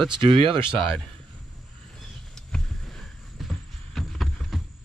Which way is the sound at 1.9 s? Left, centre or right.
Centre.